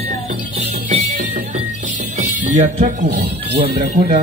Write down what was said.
Yachakuq wamrakuna.